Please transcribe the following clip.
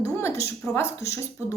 Думайте, що про вас хтось щось подумає.